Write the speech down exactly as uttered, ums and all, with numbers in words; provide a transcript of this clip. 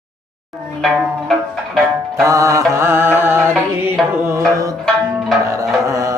タハリルナラ。